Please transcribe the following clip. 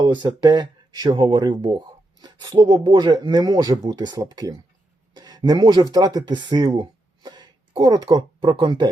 Те, що говорив Бог. Слово Боже не може бути слабким, не може втратити силу. Коротко про контекст.